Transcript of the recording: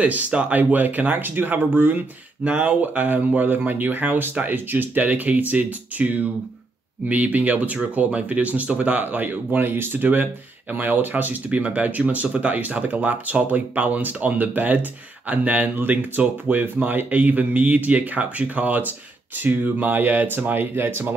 That I work, and I actually do have a room now where I live in my new house that is just dedicated to me being able to record my videos and stuff like that. Like when I used to do it in my old house, used to be in my bedroom and stuff like that. I used to have like a laptop like balanced on the bed and then linked up with my AVerMedia capture cards to my